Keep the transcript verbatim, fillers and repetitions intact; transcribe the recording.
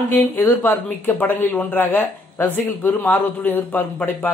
ஆண்டின் எதிர்பார்ப்பு மிக்க படங்களில் ஒன்றாக ரசிகர்கள் பெரும் ஆர்வத்துடன் எதிர்பார்க்கும் படைப்பாக.